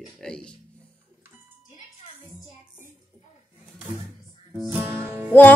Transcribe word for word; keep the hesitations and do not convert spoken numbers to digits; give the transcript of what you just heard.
Hey. Dinner time, Miss Jackson. One.